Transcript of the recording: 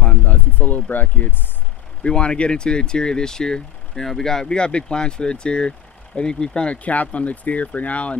On some solo brackets. We want to get into the interior this year. You know, we got big plans for the interior. I think we've kind of capped on the exterior for now, and